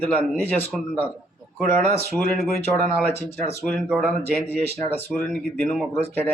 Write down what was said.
అన్నీ చేసుకుంటున్నారు. ఒక్కడైనా సూర్యుని గురించి ఎవడన్నా ఆలోచించినాడు? సూర్యునికి ఎవడన్నా జయంతి చేసినాడా? సూర్యునికి దినం ఒకరోజు.